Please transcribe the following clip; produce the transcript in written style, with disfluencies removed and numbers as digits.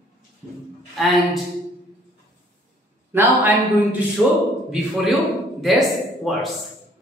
And now I am going to show before you these words.